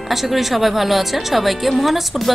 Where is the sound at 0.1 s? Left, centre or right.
Centre.